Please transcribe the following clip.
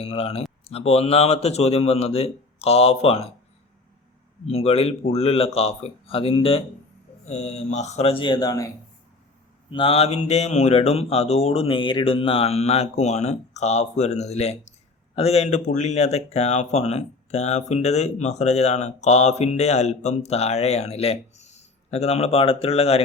കാര്യങ്ങളാണ്. അപ്പോൾ ഒന്നാമത്തെ ചോദ്യം വന്നത് ഖാഫാണ്. മുകളിൽ പുള്ളുള്ള ഖാഫ്, അതിന്റെ മഖ്റജ് ഏതാണ്? നാവിന്റെ മുരടും അതോട് നേരിടുന്ന അണ്ണാക്കുമാണ് ഖാഫ് വരുന്നത് അല്ലേ. അത് കഴിഞ്ഞിട്ട് പുള്ളില്ലാത്ത കാഫാണ്. കാഫിന്റെത് മഖ്റജ് ഏതാണ്? ഖാഫിന്റെ അല്പം താഴെയാണ് അല്ലേ. അതൊക്കെ നമ്മളെ പാഠത്തിലുള്ള കാര്യങ്ങൾ.